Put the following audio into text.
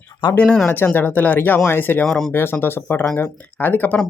அப்படின்னு நினச்சி அந்த இடத்துல ரியாவும் ஐஸ்வர்யாவும் ரொம்பவே சந்தோஷப்படுறாங்க. அதுக்கப்புறம்.